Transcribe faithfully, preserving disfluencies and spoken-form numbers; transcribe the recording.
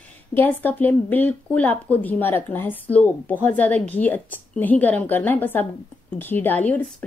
Gas का flame बिल्कुल आपको धीमा रखना है, स्लो, बहुत ज़्यादा घी नहीं गर्म करना है, बस आप घी डालिए और।